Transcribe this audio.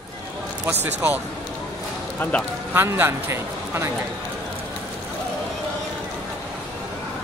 What's this called? Pandan. Pandan cake. Pandan cake.